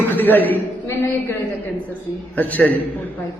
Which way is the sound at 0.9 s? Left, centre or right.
Left.